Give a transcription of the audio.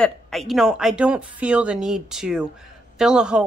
You know, I don't feel the need to fill a whole